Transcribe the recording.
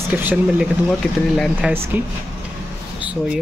Description में लिख दूंगा कितनी लेंथ है इसकी। सो ये।